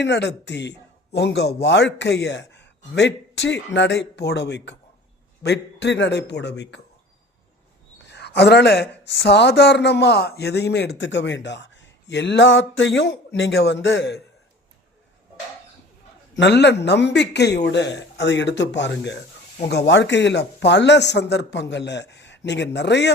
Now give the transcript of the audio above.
நடத்தி உங்க வாழ்க்கைய வெற்றி நடை போட வைக்கும். வெற்றி நடை போட வைக்கும். அதனால சாதாரணமாக எதையுமே எடுத்துக்க வேண்டாம். எல்லாத்தையும் நீங்கள் நல்ல நம்பிக்கையோட அதை எடுத்து பாருங்க. உங்க வாழ்க்கையில பல சந்தர்ப்பங்களை நீங்க நிறைய.